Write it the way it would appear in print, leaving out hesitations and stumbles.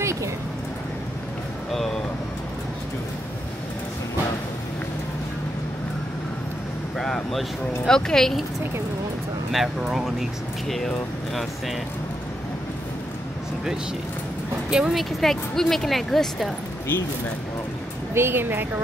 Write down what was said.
Making? Excuse me. Some fried mushroom. Okay, he's taking a long time. Macaroni, some kale, you know what I'm saying? Some good shit. Yeah, we making that good stuff. Vegan macaroni. Vegan macaroni.